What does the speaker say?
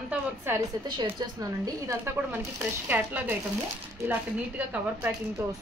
అంతా వర్క్ శారీస్ అయితే షేర్ చేస్తున్నానండి. ఇదంతా కూడా మనకి fresh catalogue item. ఇలా నీట్గా కవర్ ప్యాకింగ్తో.